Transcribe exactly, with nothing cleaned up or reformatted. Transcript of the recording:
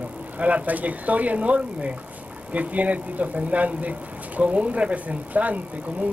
A la trayectoria enorme que tiene Tito Fernández como un representante, como un